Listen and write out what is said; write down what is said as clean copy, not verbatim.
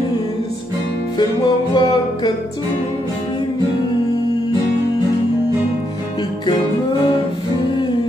Fais-moi voir qu'à tout fini et comme un fils.